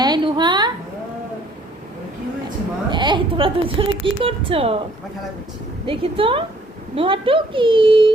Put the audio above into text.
এই নুহা, কি হয়েছে মা? এই তোরা দুজনে কি করছো? আমরা খেলা করছি। দেখি তো নুহা টুকি।